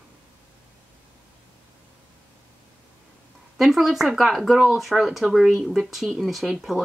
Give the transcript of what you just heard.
Then for lips, I've got good old Charlotte Tilbury Lip Cheat in the shade Pillow